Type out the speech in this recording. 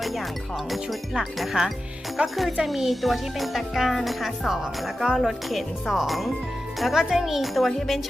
ตัวอย่างของชุดหลักนะคะ ก็คือจะมีตัวที่เป็นตะกร้านะคะ2แล้วก็รถเข็น 2 แล้วก็จะมีตัวที่เป็น